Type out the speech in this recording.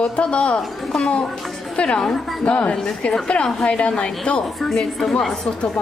ただこのプランがあるんですけど、プラン入らないとネットはソフトバ